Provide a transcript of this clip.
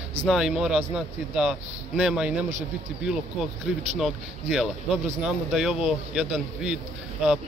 Zna i mora znati da nema i ne može biti bilo kog krivičnog djela. Dobro znamo da je ovo jedan vid